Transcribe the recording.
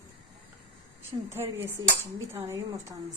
Şimdi terbiyesi için bir tane yumurtamızı